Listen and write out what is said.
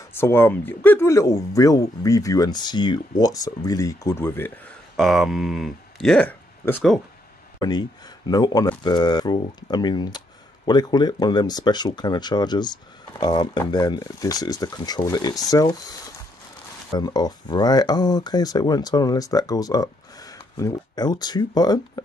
So we're gonna do a little real review and see what's really good with it. Yeah, let's go. No on the, I mean, what do they call it? One of them special kind of chargers. And then this is the controller itself. And off, right? Oh, okay, so it won't turn unless that goes up. L2 button?